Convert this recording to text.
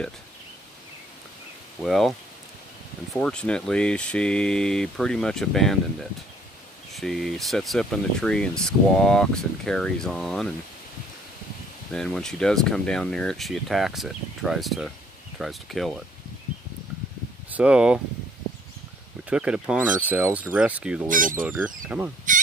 It. Well, unfortunately, she pretty much abandoned it. She sits up in the tree and squawks and carries on, and then when she does come down near it, she attacks it, tries to kill it. So we took it upon ourselves to rescue the little booger. Come on.